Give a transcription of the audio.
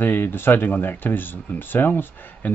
Deciding on the activities themselves. In